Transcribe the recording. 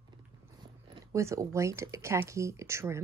with white khaki trim.